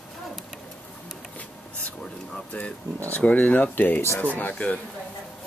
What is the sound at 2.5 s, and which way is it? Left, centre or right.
Speech, left.